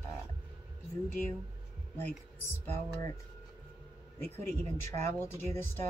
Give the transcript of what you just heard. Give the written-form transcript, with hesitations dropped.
Voodoo, like spell work. They could have even traveled to do this stuff.